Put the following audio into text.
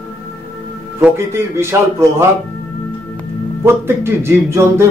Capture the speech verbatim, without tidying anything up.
প্রকৃতির বিশাল প্রভাব প্রত্যেকটি জীবজন্তুর।